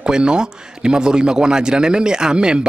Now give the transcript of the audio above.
Ĩno nĩ mathũrimagwo na njĩra nene nĩ amemba.